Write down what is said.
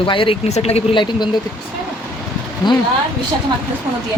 Wire एक निसटला की पुरी लाइटिंग बंद होते. विशालच्या मागे फोन होती.